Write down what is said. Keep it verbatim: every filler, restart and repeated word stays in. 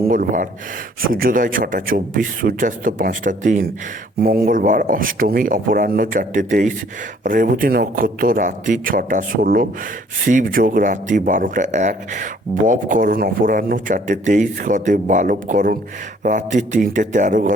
মঙ্গলবার, সূর্যোদয় ছটা চব্বিশ, সূর্যাস্ত পাঁচটা তিন। মঙ্গলবার অষ্টমী, অপরাহ্ন চারটে তেইশ, রেবতী নক্ষত্র রাত্রি ছটা ষোলো, শিবযোগ রাত্রি বারোটা এক, ববকরণ অপরাহ্ন চারটে তেইশ গতে বালবকরণ রাত্রি তিনটে তেরো।